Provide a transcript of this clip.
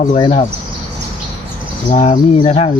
รวยนะครับ ว่ามีในทาง